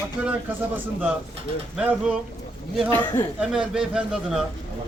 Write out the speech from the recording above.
Akören kasabasında merhum Nihat Emel Beyefendi adına.